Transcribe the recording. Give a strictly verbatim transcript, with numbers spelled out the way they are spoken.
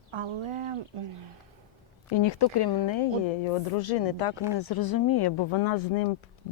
Але м, І ніхто, крім неї, його дружини, так не зрозуміє, бо вона з ним.